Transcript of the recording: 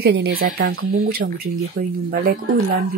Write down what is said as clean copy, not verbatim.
Kenye naweza thank Mungu tangu tuingie kwa hii nyumba, like huyu landlord.